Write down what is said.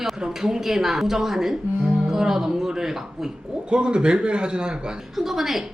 그런 경계나 조정하는 그런 업무를 맡고 있고. 그걸 근데 매일매일 하진 않을 거 아니야? 한꺼번에.